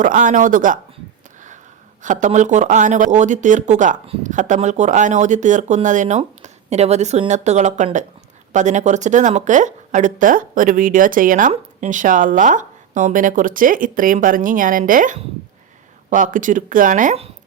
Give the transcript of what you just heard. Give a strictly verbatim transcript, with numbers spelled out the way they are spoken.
ഖുർആൻ ഓതുക, ഖത്തമുൽ ഖുർആൻ ഓതി തീർക്കുക. ഖത്തമുൽ ഖുർആൻ ഓതി തീർക്കുന്നതിനും നിരവധി സുന്നത്തുകളൊക്കെ ഉണ്ട്. അപ്പം അതിനെക്കുറിച്ചിട്ട് നമുക്ക് അടുത്ത ഒരു വീഡിയോ ചെയ്യണം ഇൻഷാ അള്ളാ. നോമ്പിനെക്കുറിച്ച് ഇത്രയും പറഞ്ഞ് ഞാൻ എന്റെ വാക്ക് ചുരുക്കുകയാണ്.